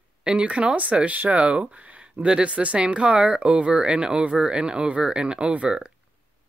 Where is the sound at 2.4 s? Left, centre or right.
Right.